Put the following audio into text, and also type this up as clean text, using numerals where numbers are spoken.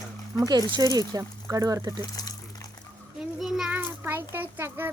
നമുക്ക് എരിശ്ശേരി വെക്കാം കടുവറുത്തിട്ട്. എന്തിനാ പഴുത്ത ചക്ക?